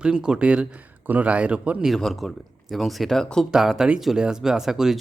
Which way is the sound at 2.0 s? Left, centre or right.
Centre.